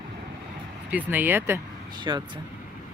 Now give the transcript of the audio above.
Впізнаєте, що це?